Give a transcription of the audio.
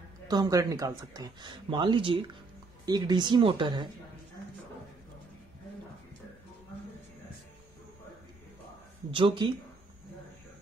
तो हम करंट निकाल सकते हैं। मान लीजिए एक डीसी मोटर है जो कि